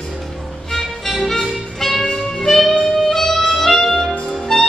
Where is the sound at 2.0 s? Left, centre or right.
Left.